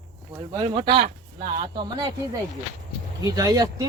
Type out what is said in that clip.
બોલ બોલ મોટા. લા, આ તો મને ખીજાઈ ગયો. ઈ જાય જ.